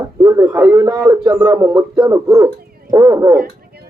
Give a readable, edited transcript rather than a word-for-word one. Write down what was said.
ಇಲ್ರಿ. ಹೈನಾಳ ಚಂದ್ರಮ್ಮ ಮುತ್ಯನ ಗುರು. ಓಹೋ.